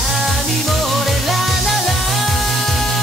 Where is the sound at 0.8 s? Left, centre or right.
Centre.